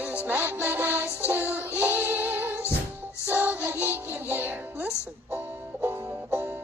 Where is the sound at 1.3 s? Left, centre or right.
Right.